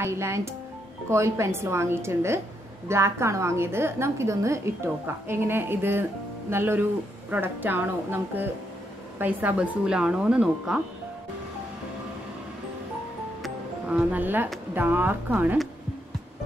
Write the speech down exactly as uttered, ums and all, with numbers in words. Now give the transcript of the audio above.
Island coil pencil വാങ്ങിയിട്ടുണ്ട്. Black ആണ് വാങ്ങിയത്. നമുക്കിതൊന്ന് ഇട്ട് നോക്കാം, എങ്ങനെ ഇത് നല്ലൊരു പ്രൊഡക്റ്റ് ആണോ, നമുക്ക് പൈസ ബസൂലാണോ എന്ന് നോക്കാം. നല്ല ഡാർക്കാണ്.